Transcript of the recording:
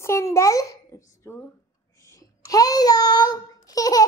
Sandal. It's too. Hello.